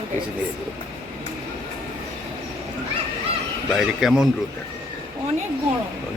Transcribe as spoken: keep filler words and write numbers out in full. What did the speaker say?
কিছু দিয়ে দিও। বাইরে কেমন রোদ দেখো। অনেক গরম।